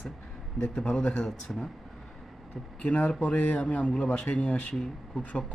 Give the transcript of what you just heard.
দেখতে ভালো দেখা যাচ্ছে না। তো কেনার পরে আমি আমগুলো বাসায় নিয়ে আসি, খুব শখ।